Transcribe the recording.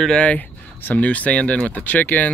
Yesterday, some new sand in with the chickens.